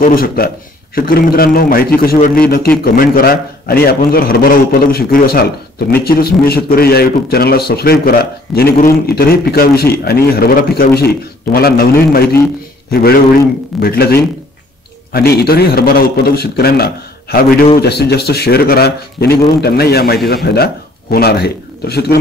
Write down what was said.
करू शकता. शेतकरी मित्रांनो, माहिती कशी वाटली नक्की कमेंट करा आणि आपण जर हरभरा उत्पादक शेतकरी असाल तर निश्चितच मी शेतकरी या यूट्यूब चॅनलला सबस्क्राईब करा, जेणेकरून इतरही पिकाविषयी आणि हरभरा पिकाविषयी तुम्हाला नवनवीन माहिती हे वेळोवेळी भेटल्या जाईल. आणि इतरही हरभरा उत्पादक शेतकऱ्यांना हा व्हिडिओ जास्तीत जास्त शेअर करा, जेणेकरून त्यांना या माहितीचा फायदा होणार आहे. तर शेतकरी.